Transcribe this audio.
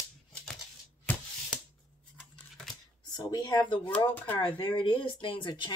So we have the World card. There it is. Things are changing.